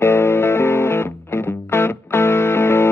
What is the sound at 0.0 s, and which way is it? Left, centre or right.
Music, left.